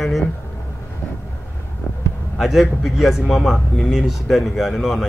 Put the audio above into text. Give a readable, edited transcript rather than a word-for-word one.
Nini? Hajai kupigia simu ama ni nini, shida ni gani? Unaona?